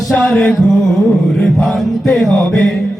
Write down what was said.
ঘোর ভাঙতে হবে।